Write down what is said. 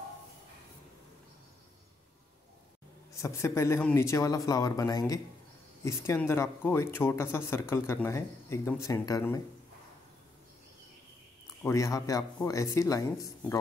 सबसे पहले हम नीचे वाला फ्लावर बनाएंगे। इसके अंदर आपको एक छोटा सा सर्कल करना है एकदम सेंटर में, और यहाँ पे आपको ऐसी लाइंस ड्रॉ।